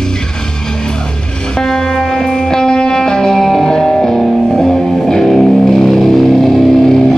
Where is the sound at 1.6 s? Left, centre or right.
Centre.